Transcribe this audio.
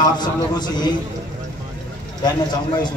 आप सब लोगों से यही कहना चाहूँगा इस।